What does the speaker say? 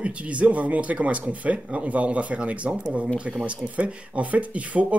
Utiliser, on va vous montrer comment est-ce qu'on fait, hein, on va faire un exemple, on va vous montrer comment est-ce qu'on fait. En fait, il faut